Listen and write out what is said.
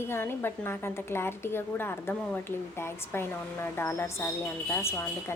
కానీ బట్ నాకు అంత క్లారిటీగా కూడా అర్థం అవ్వట్లేదు ట్యాగ్స్ పైన ఉన్న డాలర్స్ అవి అంతా. సో అందుకని.